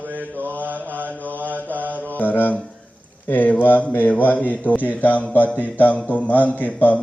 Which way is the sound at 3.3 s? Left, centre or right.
Left.